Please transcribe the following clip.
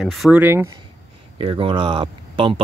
And fruiting, you're going to bump